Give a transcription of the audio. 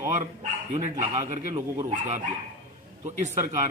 और यूनिट लगा करके लोगों को रोजगार दिया। तो इस सरकार।